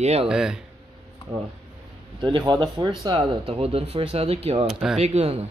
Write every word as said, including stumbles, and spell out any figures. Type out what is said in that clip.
Ela. É. Ó. Então ele roda forçado, ó. Tá rodando forçado aqui, ó. Tá É. pegando.